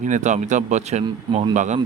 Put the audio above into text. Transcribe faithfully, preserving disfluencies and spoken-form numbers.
অভিনেতা অমিতাভ বচ্চন মোহনবাগান।